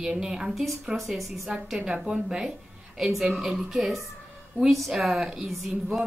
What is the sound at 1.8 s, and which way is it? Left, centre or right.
Speech, centre.